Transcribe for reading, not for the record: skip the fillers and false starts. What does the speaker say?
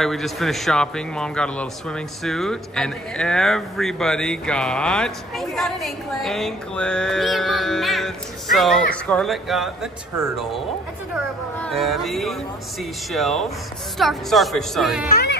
We just finished shopping. Mom got a little swimming suit, and everybody got We got an anklet. Anklets. So Scarlett got the turtle. That's adorable. Abby, seashells. Starfish. Starfish, sorry.